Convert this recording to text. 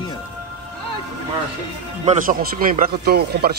Mano, eu só consigo lembrar que eu tô compartilhando.